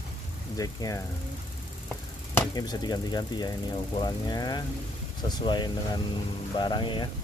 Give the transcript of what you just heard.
Jacknya bisa diganti-ganti ya, ini ukurannya sesuai dengan barangnya ya.